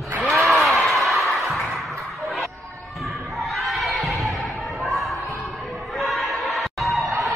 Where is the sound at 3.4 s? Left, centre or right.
Centre.